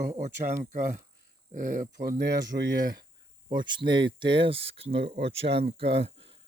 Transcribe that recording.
Очанка понижує очний тиск, очанка.